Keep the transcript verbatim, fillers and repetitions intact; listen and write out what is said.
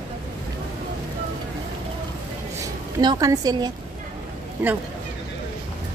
No, cancel yet. No.